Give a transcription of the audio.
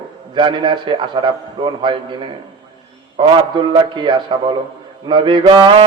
জানি না সে আশাটা পূরণ হয় কিনা। ও আব্দুল্লাহ, কি আশা বলো? নবী গো,